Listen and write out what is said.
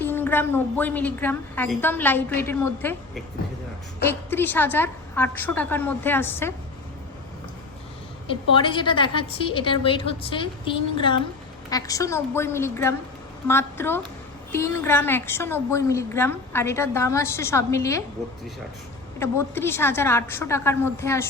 3 গ্রাম 90 milligram, একদম light ওয়েটের মধ্যে। 31,800। 31,800 টাকার মধ্যে আসছে। এরপরে যেটা দেখাচ্ছি, এটার ওয়েট হচ্ছে 3 গ্রাম 190 মিলিগ্রাম, মাত্র 3 গ্রাম 190 মিলিগ্রাম। আর এটার দাম আসছে সব মিলিয়ে 32,800। এটা 32,800 টাকার মধ্যে আসবে।